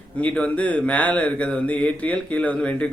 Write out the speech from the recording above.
இங்கிட்டு வந்து மேலே இருக்கிறது வந்து ஏட்ரியல், கீழே வந்து வென்ட்ரிகுலர்.